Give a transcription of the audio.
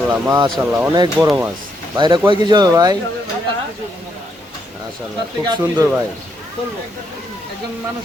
মাশাআল্লাহ, অনেক বড় মাছ ভাই। এটা কয় কেজি হবে ভাই? মাশাআল্লাহ, খুব সুন্দর ভাই। একজন মানুষ।